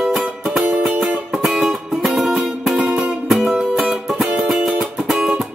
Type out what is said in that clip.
(no speech)